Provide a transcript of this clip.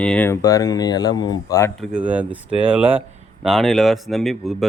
பாருங்க, நீ எல்லாம் பாட்டுருக்குது அந்த ஸ்டேவில். நானும் இளவரசன் தம்பி புது.